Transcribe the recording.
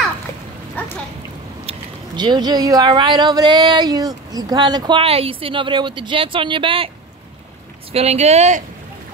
Okay. Juju, you all right over there? You kind of quiet. You sitting over there with the Jets on your back? It's feeling good?